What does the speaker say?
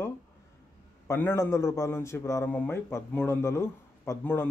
1200 రూపాయల నుంచి ప్రారంభమై 1300, 1300.